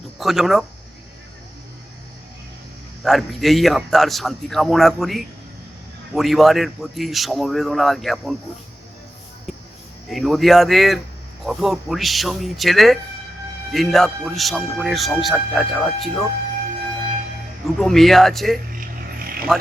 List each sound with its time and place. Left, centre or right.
0.2 s speech: centre
3.0 s speech: centre
10.1 s speech: centre
17.7 s speech: centre
18.7 s a sound: right